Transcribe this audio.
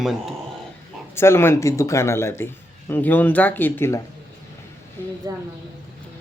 म्हणते, चल म्हणते दुकानाला, ते घेऊन जा की तिला. मी जाणार नाही.